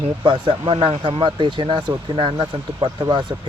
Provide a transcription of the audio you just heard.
Vūpasamanaṃ dhammatejena sotthinā nassantupaddavā sabbe